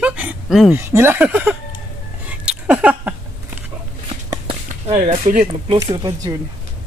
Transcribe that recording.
Gila. Ay, napilit mag-close na pa June.